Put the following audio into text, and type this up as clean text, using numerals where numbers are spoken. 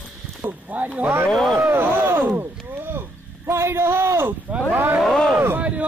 Fire the hole! Fire the hole! Fire the hole!